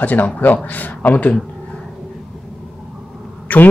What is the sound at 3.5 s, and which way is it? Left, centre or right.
Speech, left.